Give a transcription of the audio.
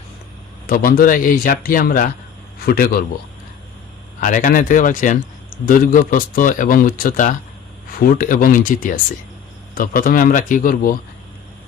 তো বন্ধুরা, এই হিসাবটি আমরা ফুটে করব। আর এখানে দেখতে পাচ্ছেন দৈর্ঘ্য, প্রস্থ এবং উচ্চতা ফুট এবং ইঞ্চিতে আছে। তো প্রথমে আমরা কি করব?